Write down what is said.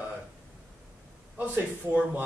I'll say 4 months.